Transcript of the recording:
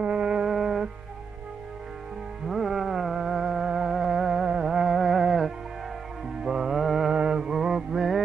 बागों में।